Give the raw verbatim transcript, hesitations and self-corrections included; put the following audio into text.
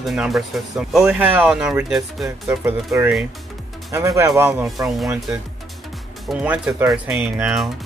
The number system. But we have all number discs except for the three. I think we have all of them from one to from one to thirteen now.